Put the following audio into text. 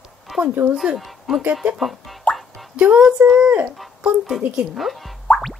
ポン上手。もう一回やって、ポン。上手。ポンってできるの？